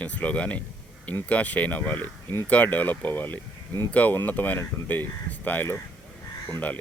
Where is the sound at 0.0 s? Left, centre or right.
Centre.